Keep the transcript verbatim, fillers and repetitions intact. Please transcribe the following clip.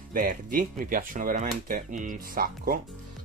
Verdi, mi piacciono veramente un sacco.